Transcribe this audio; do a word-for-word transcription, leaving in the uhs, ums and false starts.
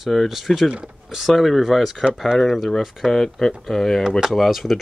So it just featured a slightly revised cut pattern of the rough cut, uh, uh, yeah, which allows for the